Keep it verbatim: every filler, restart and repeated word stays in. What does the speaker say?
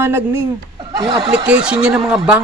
Ning, yung application niya ng mga bank.